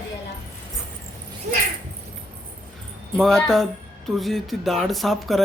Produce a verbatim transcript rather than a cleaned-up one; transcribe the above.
याला. मग आता तुझी ती दाढ साफ करायची.